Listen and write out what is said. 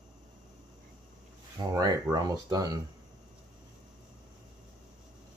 All right, we're almost done.